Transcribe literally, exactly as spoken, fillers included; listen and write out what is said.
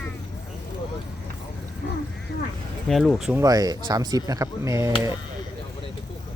แม่ลูกสูงร้อยสามสิบนะครับ แม่